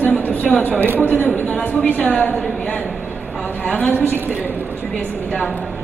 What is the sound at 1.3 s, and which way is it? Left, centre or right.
A woman's voice, left.